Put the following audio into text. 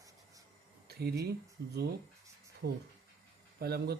3 যোগ 4 পাইলাম কত?